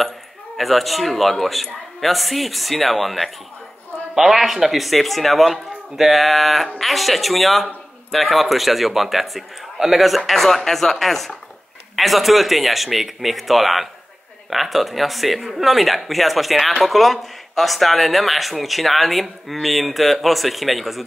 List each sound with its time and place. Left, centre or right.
0.6 s a man's voice: centre
4.1 s a man's voice: centre